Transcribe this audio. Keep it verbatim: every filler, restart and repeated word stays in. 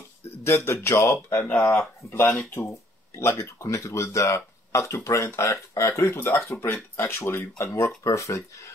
Did the job, and uh, I'm planning to plug it, connect it with the Octoprint. I, I connected with the Octoprint actually and worked perfect.